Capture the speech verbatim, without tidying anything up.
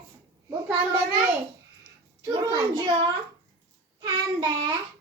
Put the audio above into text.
Bu pembe Sonra değil. Turuncu, pembe.